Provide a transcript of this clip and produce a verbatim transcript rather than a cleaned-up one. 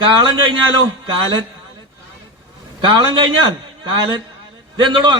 കാളം കഴിഞ്ഞാലോ കാലൻ, കാളം കഴിഞ്ഞാൽ കാലൻ. ഇതെന്തോടോ?